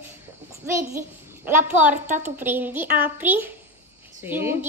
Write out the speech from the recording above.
Vedi, la porta tu prendi, apri, chiudi.